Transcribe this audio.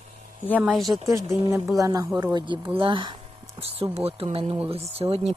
Я майже тиждень не була на городі, була в суботу минулу. Сьогодні.